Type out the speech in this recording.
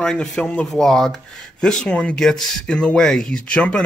Trying to film the vlog. This one gets in the way. He's jumping.